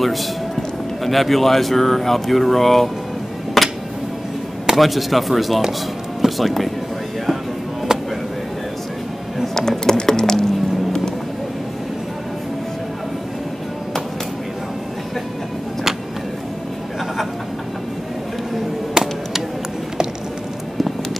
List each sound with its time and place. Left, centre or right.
0.0 s speech: centre
3.6 s music: centre
4.7 s speech: centre
9.6 s music: centre
19.0 s a sound: centre